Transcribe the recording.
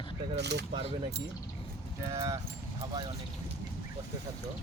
একটা লোক পারবে নাকি, এটা ভাবাই অনেক কষ্টসাধ্য।